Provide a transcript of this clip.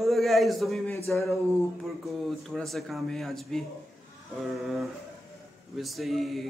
Hello guys, तो मैं जा रहा हूँ ऊपर को, थोड़ा सा काम है आज भी, और वैसे ही।